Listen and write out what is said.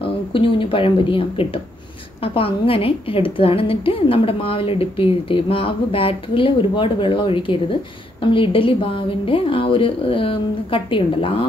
കുഞ്ഞു കുഞ്ഞു പഴംപൊരി കിട്ടും. അപ്പോൾ അങ്ങനെ എടുത്തതാണ്. എന്നിട്ട് നമ്മുടെ മാവിൽ ഡിപ്പ് ചെയ്തിട്ട്, മാവ് ബാറ്ററിൽ ഒരുപാട് വെള്ളം ഒഴിക്കരുത്. നമ്മൾ ഇഡലി മാവിന്റെ ആ ഒരു കട്ടിയുണ്ടല്ലോ, ആ.